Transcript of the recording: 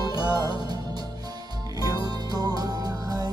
Đang yêu tôi hay.